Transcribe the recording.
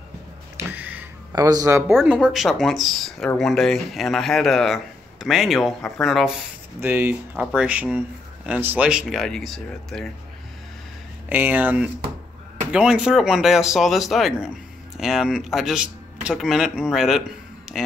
I was bored in the workshop once, or one day, and I had the manual. I printed off the operation and installation guide, you can see right there. And going through it one day, I saw this diagram, and I just took a minute and read it.